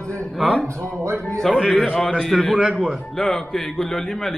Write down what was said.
ها؟ صور فيه. إيه، بس تليفون أقوى. لا okay، يقول لو ليما.